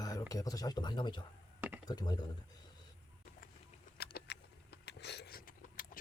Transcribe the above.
이렇게 버섯이 아직도 많이 남아있죠. 그렇게 많이 들어갔는데.